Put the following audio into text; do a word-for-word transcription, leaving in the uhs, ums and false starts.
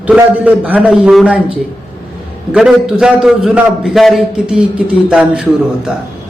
तुला दिले भान यवनांचे. गडे तुझा तो जुना भिकारी किती किती दानशूर होता.